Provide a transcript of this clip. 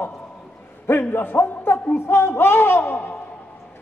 En la Santa Cruzada.